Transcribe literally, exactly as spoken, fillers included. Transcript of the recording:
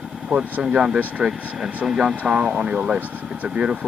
Put Songjiang District and Songjiang Town on your list. It's a beautiful